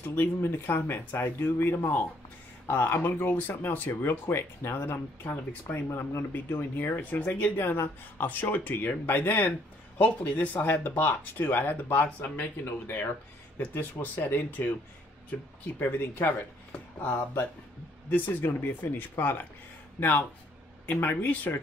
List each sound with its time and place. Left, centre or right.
0.0 s speech: left
7.5 s speech: left
18.1 s speech: left